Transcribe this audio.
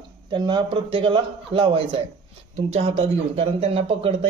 त्यांना प्रत्येकाला लावायचा आहे तुमच्या हातात घेऊन, कारण त्यांना पकडता.